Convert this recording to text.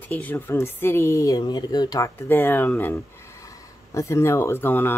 From the city, and we had to go talk to them and let them know what was going on.